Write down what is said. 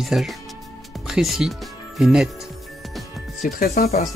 Visage précis et net. C'est très simple à installer.